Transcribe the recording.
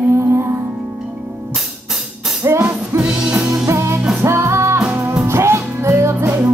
That scream and guitar can't melt.